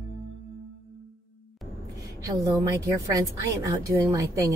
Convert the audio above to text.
Hello, my dear friends. I am out doing my thing.